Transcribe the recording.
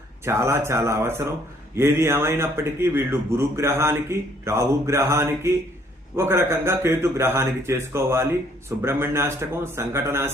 చాలా చాలా అవసరం. ఏది ఏమైనప్పటికీ వీళ్ళు గురుగ్రహానికి, రాహుగ్రహానికి, ఒక రకంగా కేతు గ్రహానికి చేసుకోవాలి. సుబ్రహ్మణ్యాష్టకం, సంకటనాశ.